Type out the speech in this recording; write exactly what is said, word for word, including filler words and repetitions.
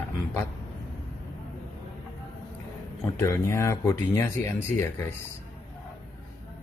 Empat. Modelnya bodinya C N C ya guys.